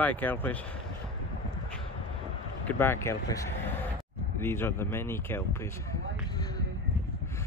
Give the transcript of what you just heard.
Bye, Kelpies. Goodbye, Kelpies. These are the many Kelpies.